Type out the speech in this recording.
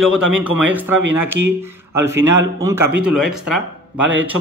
Luego también como extra viene aquí al final un capítulo extra, ¿vale? Hecho